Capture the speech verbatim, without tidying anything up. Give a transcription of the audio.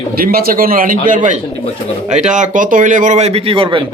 ডিম বাচ্চা কোনো রানিং পেয়ার ভাই? ডিম বাচ্চা করা। এটা কত হইলে বড় ভাই বিক্রি করবেন?